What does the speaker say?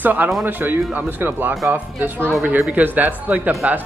So I don't want to show you, I'm just going to block off this room over here because that's the best